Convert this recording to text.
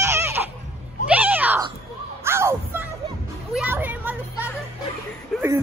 Damn! Oh, fuck! We out here, motherfucker.